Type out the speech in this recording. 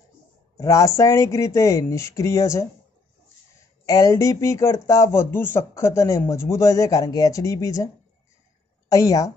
રાસાયણિક રીતે નિષ્ક્રિય છે. એલડીપી કરતાં વધુ સખત અને મજબૂત હોય છે, કારણ કે એચડીપી છે. અહીંયા.